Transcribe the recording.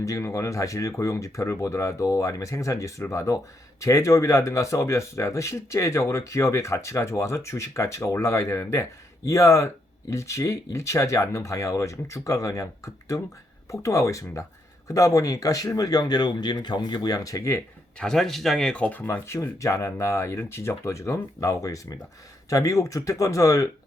움직이는 거는 사실 고용지표를 보더라도 아니면 생산지수를 봐도 제조업이라든가 서비스라든가 실제적으로 기업의 가치가 좋아서 주식 가치가 올라가야 되는데 이와 일치하지 않는 방향으로 지금 주가가 그냥 급등 폭등하고 있습니다. 그러다 보니까 실물 경제를 움직이는 경기 부양책이 자산시장의 거품만 키우지 않았나 이런 지적도 지금 나오고 있습니다. 자, 미국 주택건설